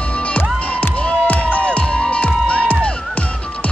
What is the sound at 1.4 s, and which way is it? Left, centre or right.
Music, left.